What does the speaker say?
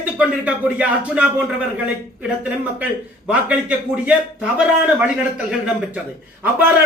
கொண்டிருக்கக்கூடிய அர்ஜுனா போன்றவர்களை இடத்திலும் மக்கள் வாக்களிக்கக்கூடிய தவறான வழிநடத்தல்கள் இடம்பெற்றது. அவ்வாறு.